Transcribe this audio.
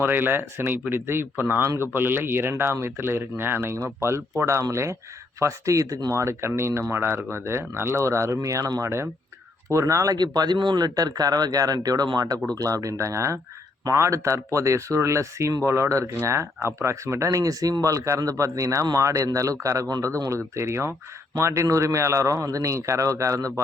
முறையில் சினை பிடித்து இப்போ 4 பல்லில் இரண்டாம் ஈத்தில் இருக்குங்க. அநேகமாக பல் போடாமலே ஃபஸ்ட்டு ஈத்துக்கு மாடு கண்ணு இன்ன மாடாக இருக்கும். இது நல்ல ஒரு அருமையான மாடு. ஒரு நாளைக்கு 13 லிட்டர் கறவை கேரண்டியோட மாட்டை கொடுக்கலாம் அப்படின்றாங்க. மாடு தற்போதைய சூழலில் சீம்பாலோடு இருக்குங்க. அப்ராக்சிமேட்டாக நீங்கள் சீம்பால் கறந்து பார்த்தீங்கன்னா மாடு எந்த அளவுக்கு கறக்குன்றது உங்களுக்கு தெரியும். மாட்டின் உரிமையாளரும் வந்து நீங்கள் கறவை கறந்து.